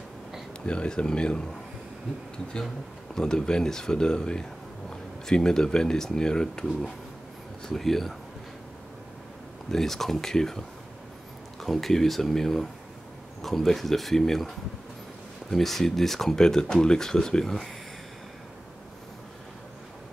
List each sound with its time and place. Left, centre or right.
0.7 s speech: centre
3.2 s speech: centre
9.7 s speech: centre
11.6 s speech: centre
15.5 s speech: centre